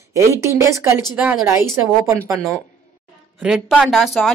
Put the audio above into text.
18 days கழிச்சு தான் அதோட ஐஸை ஓப்பன் பண்ணும். Red panda.